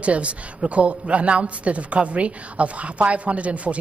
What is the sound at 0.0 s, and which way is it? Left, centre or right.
A man's voice, right.